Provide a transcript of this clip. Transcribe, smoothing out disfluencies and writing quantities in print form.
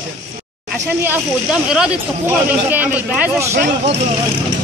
عشان يقفوا قدام إرادة حكومة بالكامل بهذا الشكل.